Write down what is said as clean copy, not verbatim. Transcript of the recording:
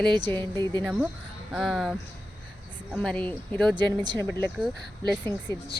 తెలియజేయండి. ఈ దినము మరి ఈరోజు జన్మించిన బిడ్డలకు బ్లెస్సింగ్స్.